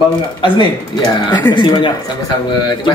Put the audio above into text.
Bang Azni. Ya. Terima kasih banyak. Sama-sama. Terima.